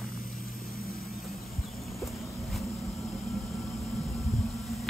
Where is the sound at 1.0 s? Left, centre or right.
Centre.